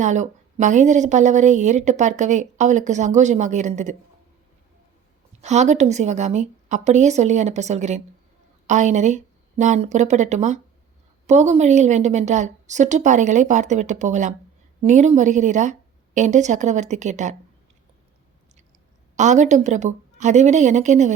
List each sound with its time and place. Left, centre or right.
0.0 s a woman's voice: right
5.4 s a woman's voice: right
19.1 s a woman's voice: right